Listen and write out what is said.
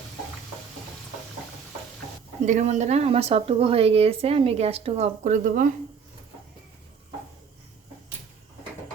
দেখুন বন্ধুরা, আমার সবটুকু হয়ে গিয়েছে। আমি গ্যাসটুকু অফ করে দেবো।